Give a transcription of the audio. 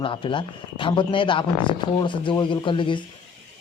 आपल्याला थांबत नाही, तर आपण तिच्या थोडंसं जवळ गेलो का लगेच.